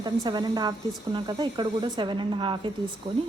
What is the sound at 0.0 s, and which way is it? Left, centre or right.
Speech, centre.